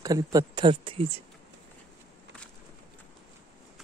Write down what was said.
ખાલી પથ્થરથી જ.